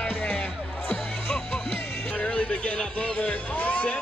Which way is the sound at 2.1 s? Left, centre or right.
Left.